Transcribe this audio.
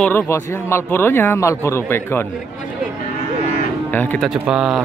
Bos ya, Marlboronya Marlboro Pegon. Ya, kita coba.